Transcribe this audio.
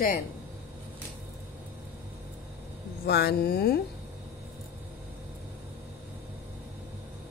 10. 1.